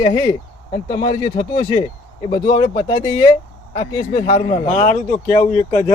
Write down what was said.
બેહી અને તમારું જે થતું હશે એ બધું આપણે પતાવી દઈએ. આ કેસ બે સારું ના લાગે. મારું તો કેવું એક જ.